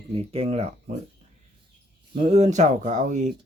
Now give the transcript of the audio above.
นี่เก่งแล้ว มื้ออื่นเช้าก็เอาอีก